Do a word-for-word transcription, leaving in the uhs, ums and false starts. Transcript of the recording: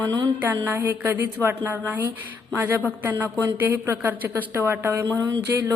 म्हणून त्यांना हे कधीच वाटणार नाही. माझ्या भक्तांना कोणत्याही प्रकारचे कष्ट वाटावे म्हणून जे.